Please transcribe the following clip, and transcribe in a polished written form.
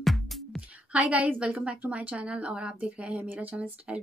Hi guys, welcome back to my channel और आप देख रहे हैं मेरा चैनल स्टाइल।